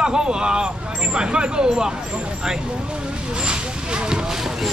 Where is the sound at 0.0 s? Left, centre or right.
Centre.